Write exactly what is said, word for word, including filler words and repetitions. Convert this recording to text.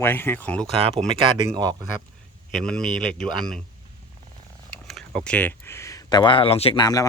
ไว้ของลูกค้าผมไม่กล้าดึงออกนะครับ เห็นมันมีเหล็กอยู่อันหนึ่ง โอเค แต่ว่าลองเช็คน้ำแล้ว